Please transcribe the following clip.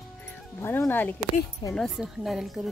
भनौँ न अलिकति। हेर्नुहोस् नरिवलको रुख।